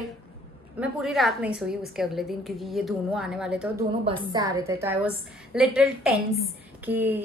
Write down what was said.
मैं पूरी रात नहीं सोई उसके अगले दिन, क्योंकि ये दोनों आने वाले थे और दोनों बस से आ रहे थे, तो I was little tense कि।